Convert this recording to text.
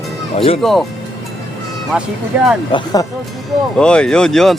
Ayun. Siko. Mga siko dyan. Siko. Oy, yun.